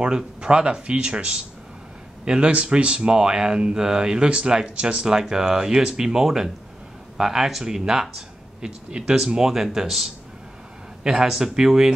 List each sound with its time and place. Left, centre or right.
0.0 s speech: right